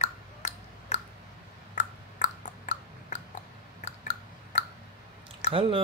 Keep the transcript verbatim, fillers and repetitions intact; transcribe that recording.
Halo.